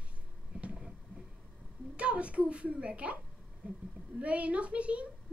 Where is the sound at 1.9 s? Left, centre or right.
Right.